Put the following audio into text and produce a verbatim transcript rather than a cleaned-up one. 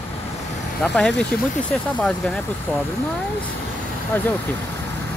Dá pra revestir muito em cesta básica, né, pros pobres, mas fazer o quê?